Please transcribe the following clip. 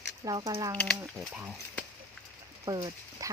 เรากำลัง เปิดทาง เปิดท